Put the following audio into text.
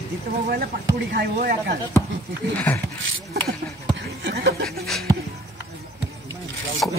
ଜିତବ ବୋଇଲେ ପାକୁଡ଼ି ଖାଇବ ଏକା।